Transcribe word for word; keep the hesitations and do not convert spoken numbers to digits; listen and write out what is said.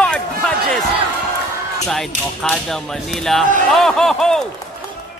Hard punches. Side Okada Manila. Oh ho ho!